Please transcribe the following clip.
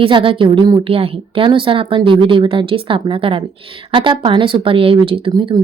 ती जागा केवढी मोठी आहे त्यानुसार आपण देवी देवतांची स्थापना करावी. आता पान सुपारीऐवजी तुम्ही.